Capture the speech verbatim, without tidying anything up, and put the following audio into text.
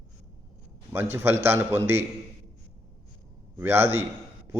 మంచి ఫలితాన్ని పొంది వ్యాధి.